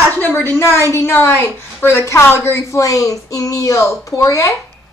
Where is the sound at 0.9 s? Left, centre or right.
Left.